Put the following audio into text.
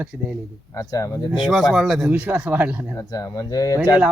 लक्ष द्यायला ते. अच्छा, म्हणजे ते विश्वास वाढला त्यांचा. विश्वास वाढला त्यांना. अच्छा, म्हणजे पहिले. याच्या